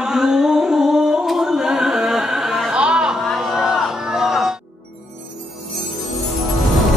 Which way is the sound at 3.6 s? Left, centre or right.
Centre.